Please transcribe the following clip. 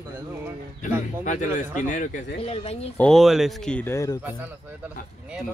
Falta los esquineros que hacer. El albañil. Oh, el esquinero.